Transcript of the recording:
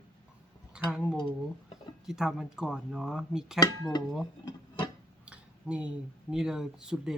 คางหมูที่ทำมันก่อนเนาะมีแคบหมู นี่เลยสุดเด็ด